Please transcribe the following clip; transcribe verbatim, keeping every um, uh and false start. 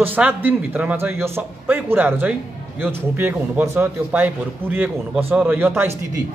सात दिनभित्रमा चाहिँ यो सबै कुराहरू चाहिँ यो छोपिएको हुनुपर्छ, त्यो पाइपहरू पुरिएको हुनुपर्छ र यथास्थिति।